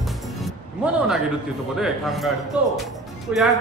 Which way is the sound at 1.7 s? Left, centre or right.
Centre.